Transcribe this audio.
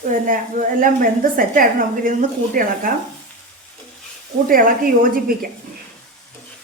പിന്നെ എല്ലാം വെന്ത് സെറ്റായിട്ട് നമുക്കിതൊന്ന് കൂട്ടി ഇളക്കാം. കൂട്ടി ഇളക്കി യോജിപ്പിക്കാം.